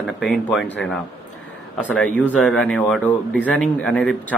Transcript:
Pain points అయినా, అసలు user అనేవాడు డిజైనింగ్ అనేది.